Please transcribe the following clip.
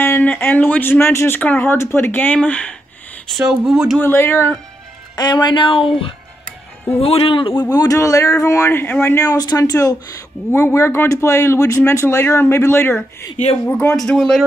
And Luigi's Mansion is kind of hard to play the game, so we will do it later. And right now, we will do it later, everyone. And right now it's time to we're going to play Luigi's Mansion later, maybe later. Yeah, we're going to do it later.